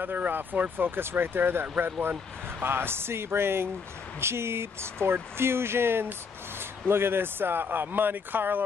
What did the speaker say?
Another Ford Focus right there, that red one. Sebring, Jeeps, Ford Fusions. Look at this Monte Carlo.